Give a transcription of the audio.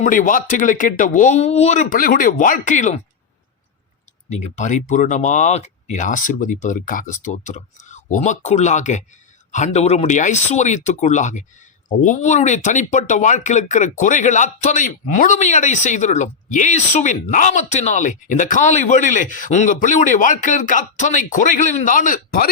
உம்முடைய வார்த்தைகளை கேட்ட ஒவ்வொரு பிள்ளைகளுடைய வாழ்க்கையிலும் நீங்க பரிபூரணமாக நீர் ஆசீர்வதிப்பதற்காக ஸ்தோத்திரம். உமக்குள்ளாக ஆண்டவர் உம்முடைய ஐஸ்வர்யத்துக்குள்ளாக ஒவ்வொருடைய தனிப்பட்ட வாழ்க்கையில் இருக்கிற குறைகள் அத்தனை முழுமையடை செய்திருளும் இயேசுவின் நாமத்தினாலே. இந்த காலை வேளையிலே உங்க பிள்ளையுடைய வாழ்க்கையில் இருக்க அத்தனை குறைகளையும் நான்.